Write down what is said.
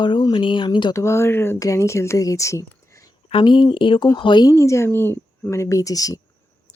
মানে আমি যতবার গ্র্যানি খেলতে গেছি, আমি এরকম হয়ইনি যে আমি মানে বেঁচেছি।